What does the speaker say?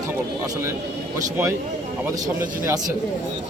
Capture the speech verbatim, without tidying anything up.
কথা বলবো। আসলে ওই সময় আমাদের সামনে যিনি আছেন।